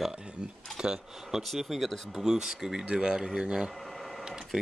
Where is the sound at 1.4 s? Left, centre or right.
Centre.